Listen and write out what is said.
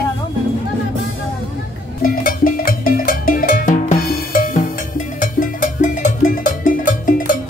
(no speech)